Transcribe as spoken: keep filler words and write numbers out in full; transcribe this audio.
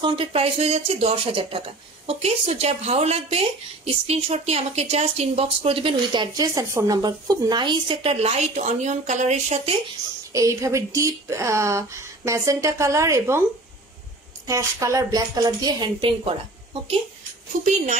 Discounted price হয়ে যাচ্ছে দশ হাজার টাকা। ওকে, সো যা ভালো লাগবে স্ক্রিনশট নিয়ে আমাকে জাস্ট ইনবক্স করে দেবেন with address and phone number. খুব নাইস একটা লাইট অনিয়ন কালারের সাথে এইভাবে deep magenta colour এবং ash colour, black colour দিয়ে হ্যান্ড পেন্ট করা। ওকে, খুবই।